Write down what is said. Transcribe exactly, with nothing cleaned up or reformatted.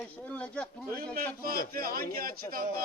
Enilecek, Köyün menfaati hangi açıdan?